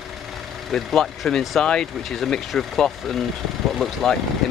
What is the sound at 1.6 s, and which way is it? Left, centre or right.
Speech, centre.